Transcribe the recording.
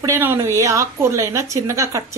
ఎప్పుడైనా మనం ఏ ఆకుకూరలైనా చిన్నగా కట్